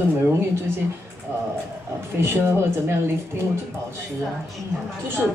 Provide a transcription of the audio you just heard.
美容院这些facial 或者怎么样 lifting，我就保持啊，就是。